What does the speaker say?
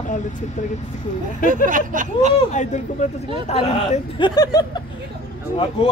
Talented talaga si Kuya. Idol ko pa ito si Kuya, talented. Ako.